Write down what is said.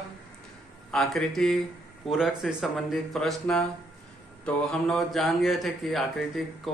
आकृति पूरक से संबंधित प्रश्न। तो हम लोग जान गए थे कि आकृति को।